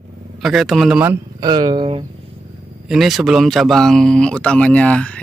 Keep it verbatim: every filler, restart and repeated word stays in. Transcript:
Oke teman-teman, eh, ini sebelum cabang utamanya.